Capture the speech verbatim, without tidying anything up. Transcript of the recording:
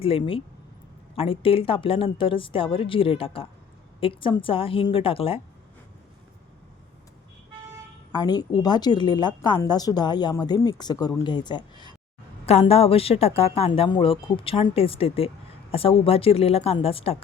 मी आणि तेल तापल्यानंतरच त्यावर जिरे टाका. एक चमचा हिंग टाकलाय आणि उभा चिरलेला कांदासुद्धा यामध्ये मिक्स करून घ्यायचा आहे. कांदा अवश्य टाका, कांद्यामुळं खूप छान टेस्ट येते. असा उभा चिरलेला कांदाच टाका.